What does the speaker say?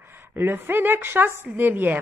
Le fennec chasse les lièvres.